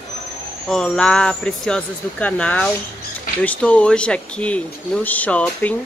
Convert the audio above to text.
Olá, preciosas do canal. Eu estou hoje aqui no shopping.